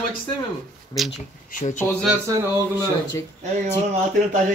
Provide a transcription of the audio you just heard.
Olmak istemiyor mu? Beni çek. Şöyle çek. Poz versene oğlum. Şöyle çek. Ey oğlum altını taşa.